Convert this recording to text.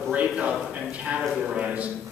Break up and categorize.